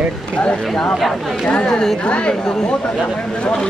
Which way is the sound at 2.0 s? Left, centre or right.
Left.